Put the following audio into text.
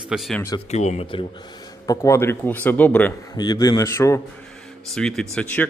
370 кілометрів. По квадрику все добре. Єдине, що світиться чек.